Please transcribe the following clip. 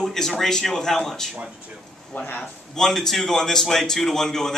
Is a ratio of how much? 1 to 2. 1/2. 1 to 2 going this way, 2 to 1 going